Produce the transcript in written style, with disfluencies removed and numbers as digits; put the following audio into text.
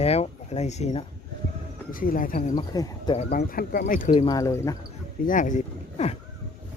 วอะไรสิเนาะ ที่หลายท่านก็มาเคยแต่บางท่านก็ไม่เคยมาเลยนะพี่ย่าก็สิอ่ะ